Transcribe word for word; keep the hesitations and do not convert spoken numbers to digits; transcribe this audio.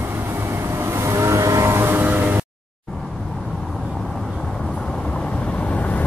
(no speech)